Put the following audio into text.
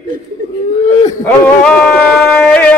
الله.